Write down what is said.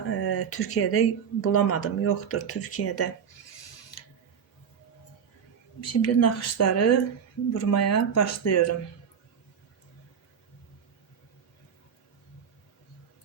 Türkiye'de bulamadım. Yoktur Türkiye'de. Şimdi nakışları vurmaya başlıyorum.